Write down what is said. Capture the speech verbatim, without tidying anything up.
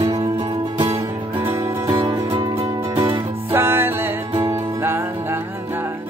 Silent, la la la.